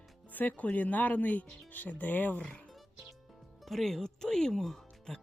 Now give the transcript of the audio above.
Це кулінарний шедевр. Приготуємо.